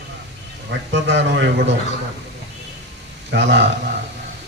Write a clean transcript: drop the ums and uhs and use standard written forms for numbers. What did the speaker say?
రక్తదానం ఇవ్వడం చాలా.